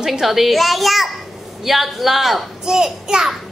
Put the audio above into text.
清楚啲。一粒。一粒。一粒。